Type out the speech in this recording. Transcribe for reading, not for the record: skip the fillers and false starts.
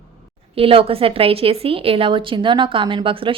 ఇలా ఒకసారి ట్రై చేసి ఎలా వచ్చిందో నా కామెంట్ బాక్స్లో.